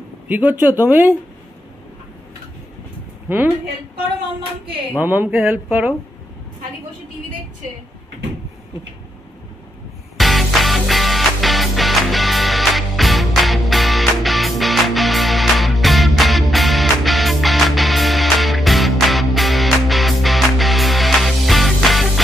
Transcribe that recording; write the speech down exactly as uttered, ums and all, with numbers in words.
কি করছো তুমি? হুম, হেল্প করো মাম্মামকে। মামামকে হেল্প করো। খালি বসে টিভি দেখছে।